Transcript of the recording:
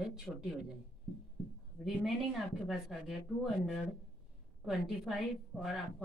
छोटी हो जाए। रिमेनिंग आपके पास आ गया 225 और आपको।